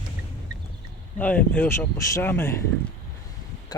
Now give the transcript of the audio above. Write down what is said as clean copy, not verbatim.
No i my już opuszczamy.